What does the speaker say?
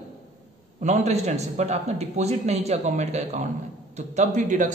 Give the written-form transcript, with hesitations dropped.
Non resident से, but आपने deposit नहीं किया गवर्नमेंट का अकाउंट में, तो तब भी।